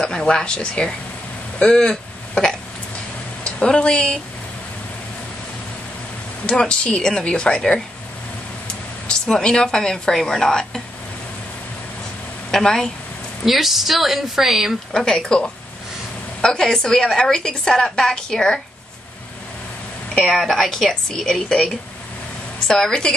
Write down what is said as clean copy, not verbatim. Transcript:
Up my lashes here. Ugh. Okay. Totally don't cheat in the viewfinder. Just let me know if I'm in frame or not. Am I? You're still in frame. Okay, cool. Okay, so we have everything set up back here. And I can't see anything. So everything